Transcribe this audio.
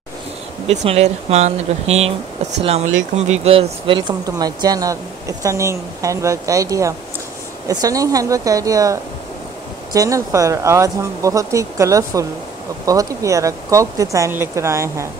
बिस्मिल्लाहिर्रहमानिर्रहीम। अस्सलाम वालेकुम viewers, welcome to my channel stunning handwork idea. Stunning handwork idea channel पर आज हम बहुत ही कलरफुल और बहुत ही प्यारा कॉक डिज़ाइन लेकर आए हैं।